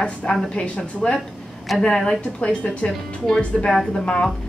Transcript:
Rest on the patient's lip, and then I like to place the tip towards the back of the mouth.